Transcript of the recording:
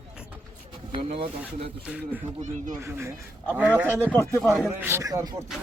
ধন্যবাদ আসলে এত সুন্দর একটা উপদেশ দেওয়ার জন্য। আপনারা চাইলে করতে পারেন। আমরা এই মুহূর্তে আর করতে।